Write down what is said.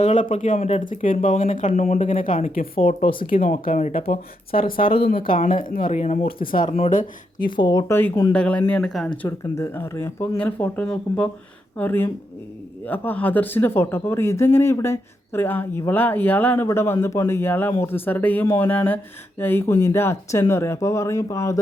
അപ്പോഴേക്കും അവന്റെ അടുത്തേക്ക് വരുമ്പോൾ അവങ്ങനെ കണ്ണും കൊണ്ട് ഇങ്ങനെ കാണിക്കും ഫോട്ടോസിക്ക് നോക്കാൻ വേണ്ടിയിട്ട്. അപ്പോൾ സാർ ഇതൊന്ന് കാണ് എന്ന് പറയണം മൂർത്തി സാറിനോട്. ഈ ഫോട്ടോ ഈ ഗുണ്ടകൾ തന്നെയാണ് കാണിച്ചു കൊടുക്കുന്നത് അറിയാം. അപ്പോൾ ഇങ്ങനെ ഫോട്ടോ നോക്കുമ്പോൾ പറയും, അപ്പോൾ ആദർശിന്റെ ഫോട്ടോ. അപ്പോൾ പറയും, ഇതെങ്ങനെ ഇവിടെ? പറയും, ആ ഇയാളാണ് ഇവിടെ വന്ന് പോകുന്നത്, ഇയാളാ മൂർത്തി സാറുടെ ഈ മോനാണ് ഈ കുഞ്ഞിന്റെ അച്ഛൻ എന്ന് പറയും. അപ്പോൾ പറയും.